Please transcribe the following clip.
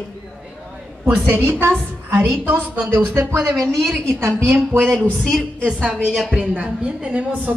Pulseritas, aritos, donde usted puede venir y también puede lucir esa bella prenda. También tenemos